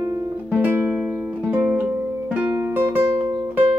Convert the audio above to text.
(no speech)